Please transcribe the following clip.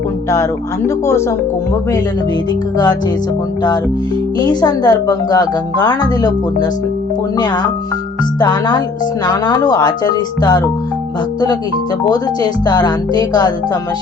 ఉంటారు. అందుకోసం కుంభమేళను వేదికగా చేసుకుంటారు. ఈ సందర్భంగా గంగానదిలో పుణ్య స్నానాలు ఆచరిస్తారు. భక్తులకు హితబోధ చేస్తారు. అంతేకాదు, తమ